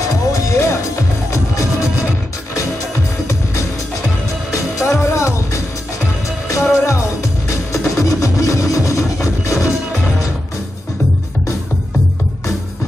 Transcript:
Oh yeah! Второй раунд. Второй раунд.